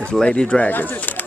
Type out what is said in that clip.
Lady Dragons.